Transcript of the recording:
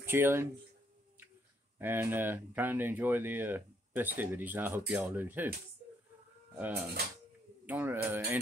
Chilling and trying to enjoy the festivities. And I hope y'all do too. I want to